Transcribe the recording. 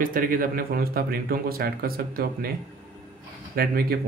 इस तरीके से अपने फ़ोन में आप रिंगटोन को सेट कर सकते हो अपने Redmi के।